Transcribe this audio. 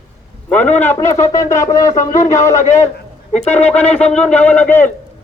म्हणून आपलं स्वातंत्र्य आपल्याला समजून घ्यावं लागेल, इतर लोकांनाही समजून घ्यावं लागेल.